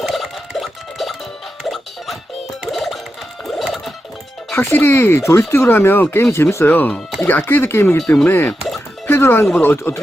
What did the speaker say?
확실히 조이스틱으로 하면 게임이 재밌어요. 이게 아케이드 게임이기 때문에 패드로 하는 것보다 어떻게